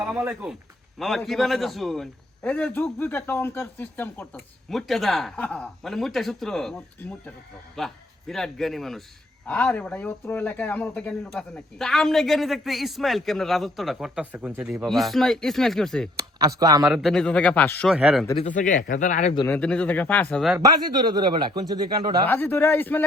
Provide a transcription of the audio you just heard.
আসসালামু আলাইকুম মামা, কি বানাইতেছুন? এই যে যুগ বিগ একটা অঙ্কের সিস্টেম করতেছে। মুট্টা দা, মানে মুট্টা সূত্র। মুট্টা সূত্র। বাহ, বিরাট জ্ঞানী মানুষ। আরে বেটা, এই অত্র এলাকায় আমার তো জ্ঞানী লোক আছে নাকি? তা আমনে জ্ঞানী দেখতে ইসমাইল কেমনে রাজত্বটা করতেছে কোন দি বাবা? ইসমাইল কি করছে? আজকে আমার নিতে থাকে 500, হেরেন নিতে থাকে 1000, আরেকজনের নিতে থাকে 5000, বাজি ধরে ধরে বেটা কোন দি কাণ্ডটা। বাজি ধরে ইসমাইল।